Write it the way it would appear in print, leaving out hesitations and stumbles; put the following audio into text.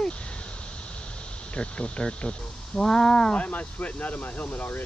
Turtle, turtle. Wow. Why am I sweating out of my helmet already?